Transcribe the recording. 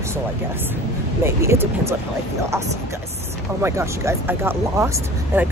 So I guess maybe it depends on how I feel. I'll see you guys. Oh my gosh, you guys, I got lost and I